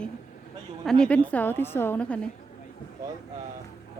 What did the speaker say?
อันนี้เป็นเสาที่สองนะคะเนี่ย ขอ